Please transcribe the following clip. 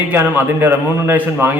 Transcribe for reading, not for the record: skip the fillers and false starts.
അതിന്റെ റെമ്യൂണറേഷൻ വാങ്ങി.